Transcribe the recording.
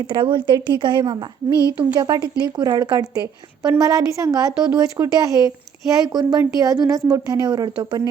नेत्रा बोलते, ठीक आहे मामा, मी तुमच्या पाठीतली कुऱ्हाड काढते, पण मला आधी सांगा तो ध्वज कुठे आहे? हे ऐकून बंटी अजूनच मोठ्याने ओरडतो, पण.